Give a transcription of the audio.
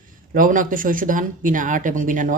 লবণাক্ত সহিষ্ণু ধান বিনা 8 এবং বিনা 9।